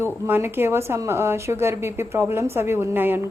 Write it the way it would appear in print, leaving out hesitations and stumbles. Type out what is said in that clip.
మనకేవో some sugar, BP problems అవి ఉన్నాయి.